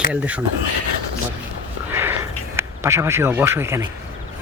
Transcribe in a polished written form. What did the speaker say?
খেয়াল দিয়ে শোনো, পাশাপাশি বসো এখানে।